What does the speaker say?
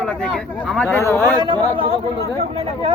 থেকে আমাদের।